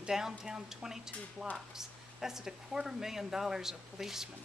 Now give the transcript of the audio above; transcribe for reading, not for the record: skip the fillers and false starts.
Downtown 22 blocks. That's at $250,000 a policeman.